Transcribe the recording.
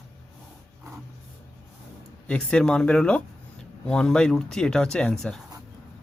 এক্সের মান বেরোলো 1/√3, এটা হচ্ছে অ্যান্সার।